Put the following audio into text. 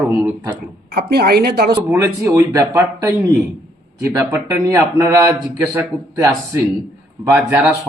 অনুরোধ থাকলো। আপনি আইনের দ্বারস্থ। বলেছি ওই ব্যাপারটাই নিয়ে, যে ব্যাপারটা নিয়ে আপনারা জিজ্ঞাসা করতে আসছেন বা যারা।